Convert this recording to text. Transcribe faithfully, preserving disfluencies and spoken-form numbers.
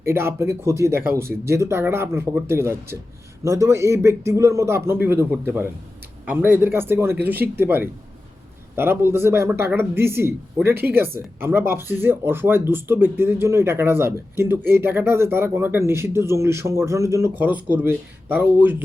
এটা আপনাকে খতিয়ে দেখা উচিত, যেহেতু টাকাটা আপনার পকেট থেকে যাচ্ছে। নয়তোবা এই ব্যক্তিগুলোর মতো আপনিও বিপদে পড়তে পারেন। আমরা এদের কাছ থেকে অনেক কিছু শিখতে পারি। তারা বলতেছে, ভাই আমরা টাকাটা দিছি, ওটা ঠিক আছে, আমরা ভাবছি যে অসহায় দুস্থ ব্যক্তিদের জন্য এই টাকাটা যাবে, কিন্তু এই টাকাটা যে তারা কোনো একটা নিষিদ্ধ জঙ্গলি সংগঠনের জন্য খরচ করবে, তারা ওই।